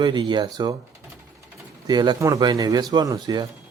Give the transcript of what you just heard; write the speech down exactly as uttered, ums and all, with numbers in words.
જોઈ રહ્યા છો તે લક્ષ્મણભાઈને વેચવાનું છે.